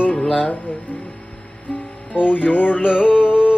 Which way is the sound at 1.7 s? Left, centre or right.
Left.